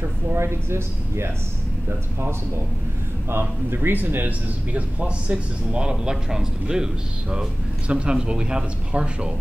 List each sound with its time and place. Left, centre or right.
0.3 s a man's voice: right
4.7 s speech: right